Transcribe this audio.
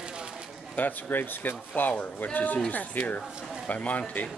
That's grapeskin flour, which is used here by Monty.